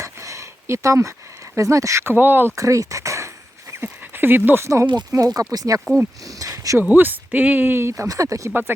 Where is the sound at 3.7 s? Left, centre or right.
Right.